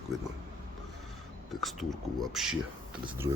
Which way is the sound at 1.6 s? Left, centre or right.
Centre.